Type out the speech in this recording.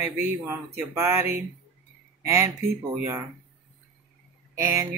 May be, one with your body and people, y'all. And